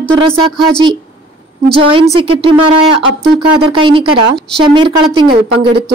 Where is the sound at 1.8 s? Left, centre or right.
Right.